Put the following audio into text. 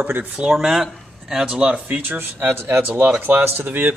Carpeted floor mat adds a lot of features, adds a lot of class to the vehicle.